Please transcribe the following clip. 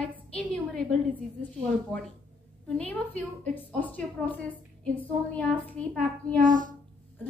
Innumerable diseases to our body. To name a few, it's osteoporosis, insomnia, sleep apnea,